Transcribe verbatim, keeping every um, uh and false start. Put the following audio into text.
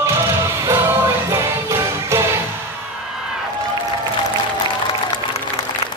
燃えてゆけ。